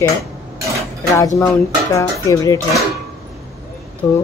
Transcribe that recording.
है, राजमा उनका फेवरेट है। तो।